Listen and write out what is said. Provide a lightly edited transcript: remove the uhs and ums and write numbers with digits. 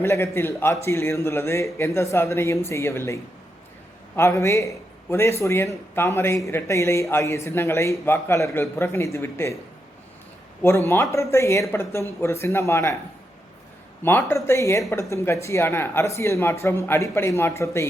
தமிழகத்தில் ஆட்சியில் இருந்துள்ளது. எந்த சாதனையும் செய்யவில்லை. ஆகவே உதயசூரியன், தாமரை, இரட்டை இலை ஆகிய சின்னங்களை வாக்காளர்கள் புறக்கணித்துவிட்டு ஒரு மாற்றத்தை ஏற்படுத்தும் ஒரு சின்னமான, மாற்றத்தை ஏற்படுத்தும் கட்சியான அரசியல் மாற்றம், அடிப்படை மாற்றத்தை.